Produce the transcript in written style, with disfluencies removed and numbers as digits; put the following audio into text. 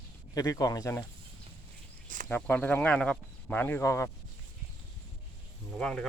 จะถือกล่องให้ฉันนะ ครับก่อนไปทำงานนะครับหมานคือเขาครับ ระวังด้วยครับ